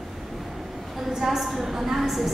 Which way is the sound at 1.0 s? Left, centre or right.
Centre.